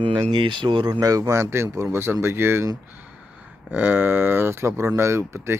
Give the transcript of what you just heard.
ងាយស្រួលរស់នៅបានទេបងប្អូន។ បើសិនបើយើងធ្លាប់រស់នៅប្រទេស